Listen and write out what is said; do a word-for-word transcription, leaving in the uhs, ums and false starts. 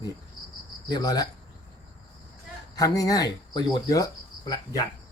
นี่ เรียบร้อยแล้ว ทำง่ายๆ ประโยชน์เยอะประหยัด